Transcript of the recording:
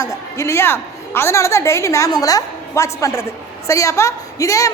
இல்லையா? அதனால தான் டெய்லி மேம் உங்களை வாட்ச் பண்ணுறது. சரியாப்பா? இதே.